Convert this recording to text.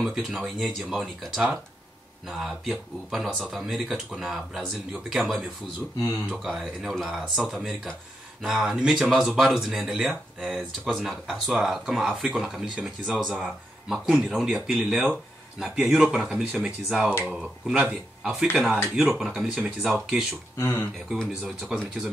Pia tuna wenyeji ambao ni Qatar, na pia upande wa South America tuko na Brazil, ndio pekee ambayo imefuzu kutoka eneo la South America, na ni mechi ambazo bado zinaendelea. Zitakuwa zina haswa kama Afrika wanakamilisha mechi zao za makundi raundi ya pili leo, na pia Europe wanakamilisha mechi zao, kunradhi, Afrika na Europe wanakamilisha mechi zao kesho. Kwa hivyo ndizo zitakuwa zimechezwa.